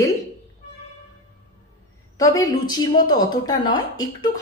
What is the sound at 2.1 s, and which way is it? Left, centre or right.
Speech, centre.